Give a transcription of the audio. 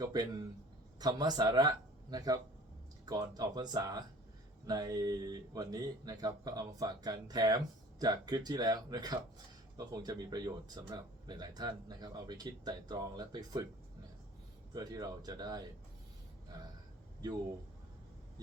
ก็เป็นธรรมสาระนะครับ ก่อนออกพรรษา ใน วันนี้นะครับ ก็เอามาฝากกันแถมจากคลิปที่แล้วนะครับ ก็คงจะมีประโยชน์สำหรับหลาย ๆ ท่านนะครับ เอาไปคิดไตร่ตรองและไปฝึกนะ เพื่อที่เราจะได้ อยู่